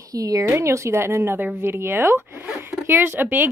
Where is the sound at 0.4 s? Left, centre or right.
Right.